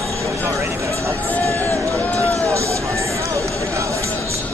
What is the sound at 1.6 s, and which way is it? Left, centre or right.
Run, left.